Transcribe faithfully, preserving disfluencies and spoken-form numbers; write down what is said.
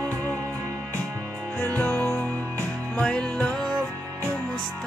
Hello, my love, kumusta?